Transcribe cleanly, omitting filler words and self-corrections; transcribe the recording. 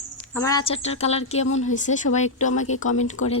আমার আচারটার কালার কেমন হয়েছে সবাই একটু আমাকে কমেন্ট করে।